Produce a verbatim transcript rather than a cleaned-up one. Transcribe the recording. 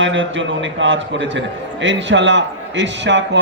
উন্নয়নের জন্য উনি কাজ করেছেন। ইনশাল্লাহ ঈর্ষা।